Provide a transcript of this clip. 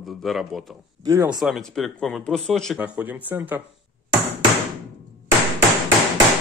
доработал. Берем с вами теперь какой-нибудь брусочек, находим центр.